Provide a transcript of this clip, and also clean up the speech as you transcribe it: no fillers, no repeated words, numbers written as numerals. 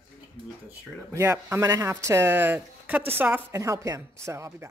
You lift that straight up, mate. Yep, I'm going to have to cut this off and help him. So I'll be back.